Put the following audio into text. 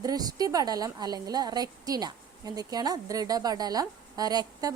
ദൃഷ്ടിപടലം അല്ലെങ്കിൽ റെറ്റിന. എന്തൊക്കെയാണ്? ദൃഢപടലം, രക്ത.